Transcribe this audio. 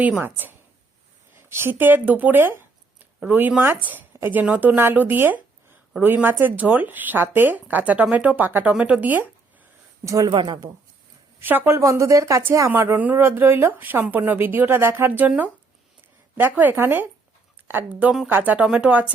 রুই মাছ। শীতের দুপুরে রুই মাছ, এই যে নতুন আলু দিয়ে রুই মাছের ঝোল, সাথে কাঁচা টমেটো পাকা টমেটো দিয়ে ঝোল বানাবো। সকল বন্ধুদের কাছে আমার অনুরোধ রইল সম্পূর্ণ ভিডিওটা দেখার জন্য। দেখো এখানে একদম কাঁচা টমেটো আছে।